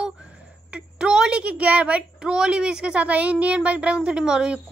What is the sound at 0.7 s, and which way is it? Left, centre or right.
A woman's voice, centre.